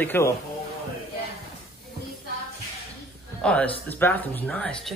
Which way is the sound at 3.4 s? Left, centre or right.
Centre.